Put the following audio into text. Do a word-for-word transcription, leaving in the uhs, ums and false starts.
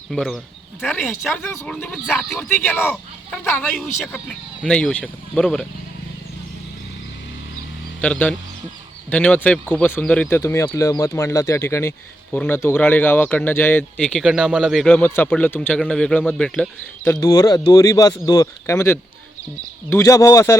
बरोबर. जर ह्याच्यावर जर सोडून तुम्ही जातीवरती गेलो तर दादा येऊ शकत नाही. नाही येऊ शकत, बरोबर आहे. तर धन धन्यवाद साहेब, खूपच सुंदररित्या तुम्ही आपलं मत मांडला त्या ठिकाणी. पूर्ण तोगराळे गावाकडनं जे आहे, एकीकडनं आम्हाला वेगळं मत सापडलं, तुमच्याकडनं वेगळं मत भेटलं. तर दोर दोरीबास दो काय म्हणते, दुजाभाव असायला.